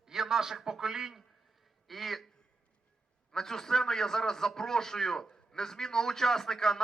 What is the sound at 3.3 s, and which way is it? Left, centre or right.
A man's voice, centre.